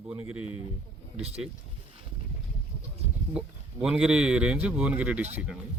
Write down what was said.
Bhuvanagiri district, Bhuvanagiri range, Bhuvanagiri district అండి.